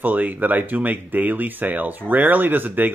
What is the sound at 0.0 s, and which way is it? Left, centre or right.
Speech, right.